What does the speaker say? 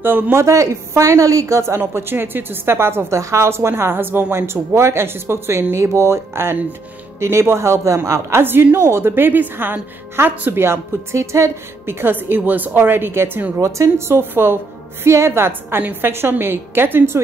The mother finally got an opportunity to step out of the house when her husband went to work, and she spoke to a neighbor, and the neighbor helped them out. As you know, the baby's hand had to be amputated because it was already getting rotten. So for fear that an infection may get into